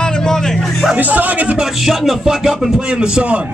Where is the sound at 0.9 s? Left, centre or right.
Right.